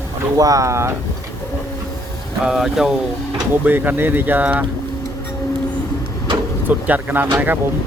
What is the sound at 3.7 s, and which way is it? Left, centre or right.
Speech, right.